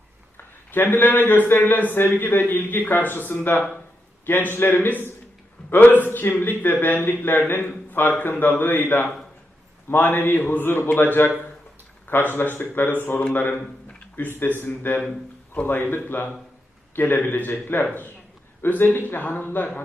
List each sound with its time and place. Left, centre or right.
0.3 s a man's voice: left